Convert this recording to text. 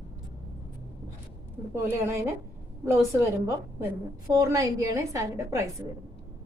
ഇതുപോലെയാണ് അതിന് ബ്ലൗസ് വരുമ്പോൾ വരുന്നത്. 490 ആണ് ഈ സാരിയുടെ പ്രൈസ് വരുന്നത്.